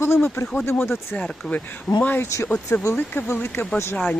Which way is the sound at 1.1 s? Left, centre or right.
Left.